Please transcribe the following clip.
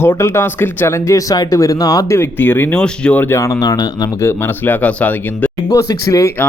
Hotel ടാസ്കിൽ Challengers ആയിട്ട് വരുന്ന ആദ്യ വ്യക്തി റിനോഷ് ജോർജ് ആണെന്നാണ് നമുക്ക് മനസ്സിലാക്കാൻ സാധിക്കുന്നത്. Big boss 6-ലെ